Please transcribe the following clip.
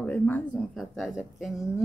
Talvez mais um aqui atrás é pequenininho.